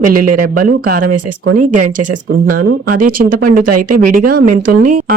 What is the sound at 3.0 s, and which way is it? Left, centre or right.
Speech, right.